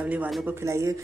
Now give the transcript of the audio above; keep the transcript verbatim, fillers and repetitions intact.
Family वालों को खिलाइए।